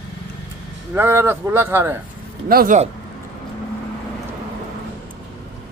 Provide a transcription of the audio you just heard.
लग रहा है रसगुल्ला खा रहे हैं ना सर।